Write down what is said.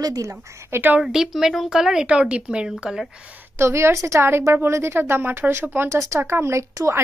দিলাম, এটাও deep maroon colour, এটাও deep maroon colour. তো ভিউয়ার্স, এটা আরেকবার বলে দিই, এটার দাম 1850 টাকা। আমরা একটু।